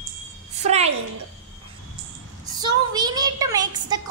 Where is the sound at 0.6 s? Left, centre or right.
Centre.